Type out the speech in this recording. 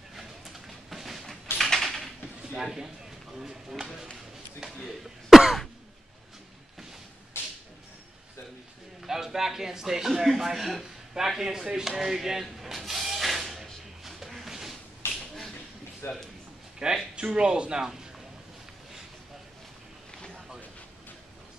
Backhand. 68. 72. That was backhand stationary, Mike. Backhand stationary again. 70. Okay, two rolls now.